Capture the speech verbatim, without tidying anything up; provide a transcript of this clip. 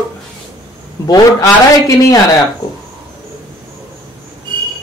Board आ रहा है कि नहीं आ रहा है आपको?